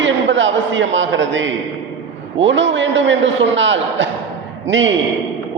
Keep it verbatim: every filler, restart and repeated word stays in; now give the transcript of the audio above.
என்பது அவசியமாகிறது. ஒழு வேண்டும் என்று சொன்னால் நீ.